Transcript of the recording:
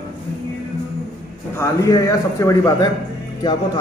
थाली है यार, सबसे बड़ी बात है कि आपको।